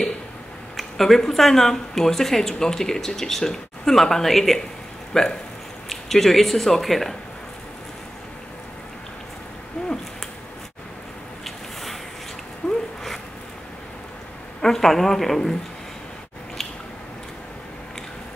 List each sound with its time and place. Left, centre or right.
0.7 s speech: centre
11.4 s vehicle: centre
12.6 s a sound: left
14.6 s speech: centre